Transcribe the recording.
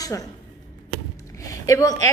এবং।